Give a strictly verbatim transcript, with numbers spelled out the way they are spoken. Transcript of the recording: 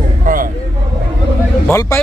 ହଁ, ଭଲ ପାଇବା।